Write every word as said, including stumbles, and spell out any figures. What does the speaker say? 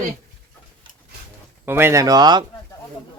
บ่แม่นหยังดอก